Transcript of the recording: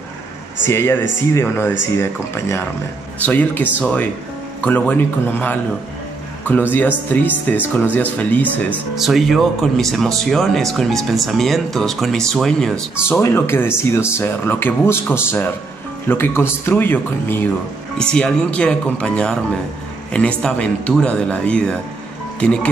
Si ella decide o no decide acompañarme. Soy el que soy, con lo bueno y con lo malo, con los días tristes, con los días felices. Soy yo con mis emociones, con mis pensamientos, con mis sueños. Soy lo que decido ser, lo que busco ser, lo que construyo conmigo. Y si alguien quiere acompañarme en esta aventura de la vida, tiene que